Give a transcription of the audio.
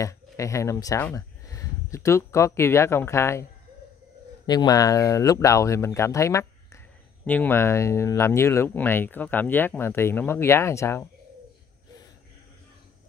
Cây 256 nè, trước có kêu giá công khai, nhưng mà lúc đầu thì mình cảm thấy mắc, nhưng mà làm như lúc này có cảm giác mà tiền nó mất giá hay sao.